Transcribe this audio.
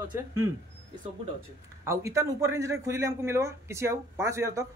ଅଛେ। ଏ ସବୁଟା ଅଛେ। ଆଉ ଇତାନ ଉପର ରେଞ୍ଜରେ ଖୋଜିଲେ ଆମକୁ ମିଲବା କିଛି ଆଉ 5000 ତକ୍?